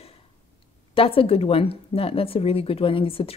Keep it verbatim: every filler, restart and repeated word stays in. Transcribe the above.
That's a good one. That, that's a really good one. And it's a